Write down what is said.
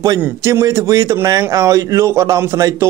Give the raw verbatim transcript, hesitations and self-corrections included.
ពេញជាមេធាវីតំណាងឲ្យលោកឧត្តមសេនីយ៍ទោ។